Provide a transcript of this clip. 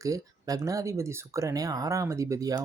லக்னாதிபதி சுக்கிரனே 6ஆம் அதிபதியாக.